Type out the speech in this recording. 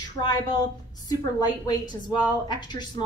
Tribal, super lightweight as well, extra small.